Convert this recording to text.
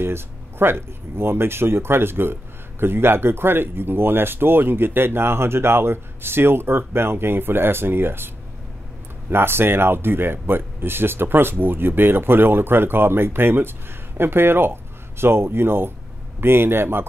Is credit. You want to make sure your credit's good, because you got good credit, you can go in that store, you can get that $900 sealed Earthbound game for the SNES. Not saying I'll do that, but it's just the principle. You'll be able to put it on the credit card, make payments, and pay it off. So, you know, being that my